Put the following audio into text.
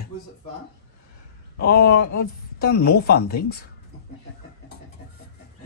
Was it fun? Oh, I've done more fun things.